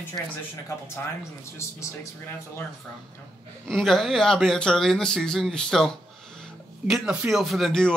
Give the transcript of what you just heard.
Transition a couple times, and it's just mistakes we're gonna have to learn from. You know? Okay, yeah, I mean, it's early in the season. You're still getting a feel for the new